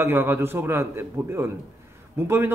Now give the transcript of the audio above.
와가지고 수업을 하는데 보면 문법이.